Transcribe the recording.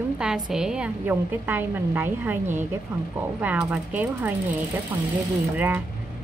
Chúng ta sẽ dùng cái tay mình đẩy hơi nhẹ cái phần cổ vào và kéo hơi nhẹ cái phần dây viền ra.